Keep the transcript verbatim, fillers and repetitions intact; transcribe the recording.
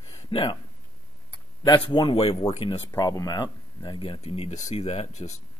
Now, that's one way of working this problem out. Now, again, if you need to see that, just